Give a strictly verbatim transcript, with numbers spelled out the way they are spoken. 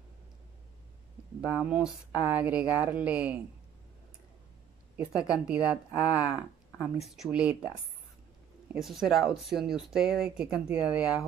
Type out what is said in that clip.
Vamos a agregarle esta cantidad a, a mis chuletas. Eso será opción de ustedes, qué cantidad de ajo.